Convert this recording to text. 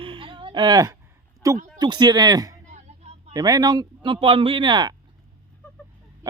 เออ จุกเสียดไง เห็นไหมน้องปอนวิเนี่ย